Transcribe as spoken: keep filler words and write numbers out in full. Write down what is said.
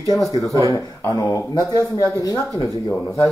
っちゃいますけど、それね、あの夏休み明けに学期の授業の最